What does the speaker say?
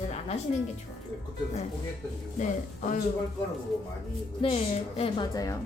안 하시는 게 좋아요. 네, 그때도 포기했던 이유가 네, 아유. 엄지발가락으로 많이 네, 맞아요.